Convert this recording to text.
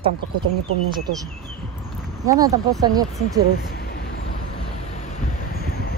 Там какой-то, не помню уже тоже. Я на этом просто не акцентируюсь.